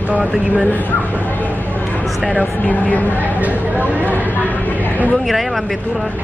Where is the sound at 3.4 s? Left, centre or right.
Right.